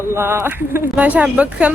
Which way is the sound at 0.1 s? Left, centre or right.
Centre.